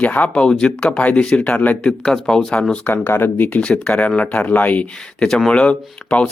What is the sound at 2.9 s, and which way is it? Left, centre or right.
Speech, left.